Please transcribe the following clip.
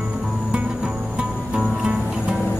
(no speech)